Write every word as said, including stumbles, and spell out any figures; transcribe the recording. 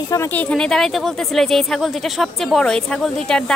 আমাকে এখানে দাঁড়াইতে বলতেছিল যে এই ছাগল দুইটা সবচেয়ে বড়, এই ছাগল দুইটার দাম।